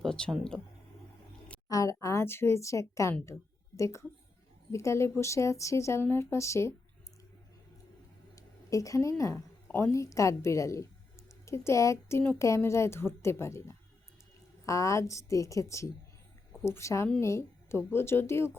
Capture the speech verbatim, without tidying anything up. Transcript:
পছন্দ। আর আজ হয়েছে এক কাণ্ড। দেখুন, বিকালে বসে আছি জানলার পাশে। এখানে না অনেক কাঠবিড়ালি, কিন্তু একদিনও ক্যামেরায় ধরতে পারি না। আজ দেখেছি খুব সামনেই, তবুও যদিও।